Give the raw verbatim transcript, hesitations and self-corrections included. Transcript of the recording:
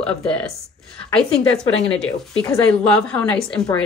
Of this. I think that's what I'm gonna do because I love how nice and bright.